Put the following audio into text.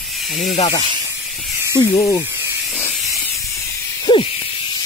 Anil Dada. Uyo.